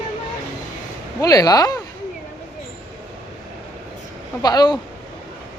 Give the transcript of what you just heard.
Boleh lah. Nampak tu.